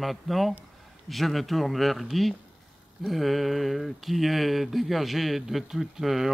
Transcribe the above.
Maintenant, je me tourne vers Guy, qui est dégagé de toute